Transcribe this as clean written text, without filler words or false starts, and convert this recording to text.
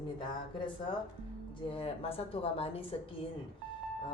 그래서 이제 마사토가 많이 섞인.